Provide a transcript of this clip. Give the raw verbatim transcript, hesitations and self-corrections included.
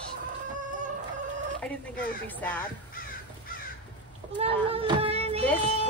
I didn't think I would be sad. Um, this